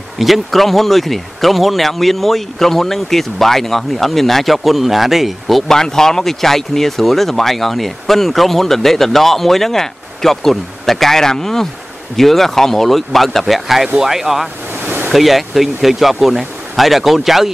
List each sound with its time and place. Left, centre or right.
0.2 s speech: centre
5.7 s speech: centre
14.7 s a sound: right
15.1 s speech: centre